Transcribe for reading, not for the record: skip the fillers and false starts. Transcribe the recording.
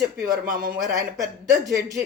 చెప్పేవారు మా అమ్మమ్మ గారు. ఆయన పెద్ద జడ్జి.